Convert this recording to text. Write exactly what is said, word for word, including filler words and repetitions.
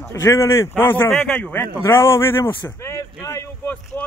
Živeli, pozdrav. Begaju, eto. Zdravo, vidimo se. Sve znaju gospod.